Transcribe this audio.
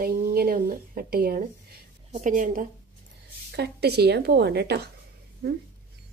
ഇങ്ങനെ ഒന്ന് കട്ട് ചെയ്യാണ്. അപ്പം ഞാൻ എന്താ കട്ട് ചെയ്യാൻ പോവാണ് കേട്ടോ.